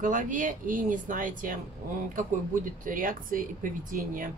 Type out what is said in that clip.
Голове и не знаете, какой будет реакция и поведение.